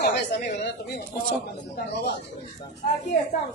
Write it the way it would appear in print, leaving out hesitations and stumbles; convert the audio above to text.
Cabeza, amigo, de nuestro mismo trabajo que nos están robando. Aquí estamos.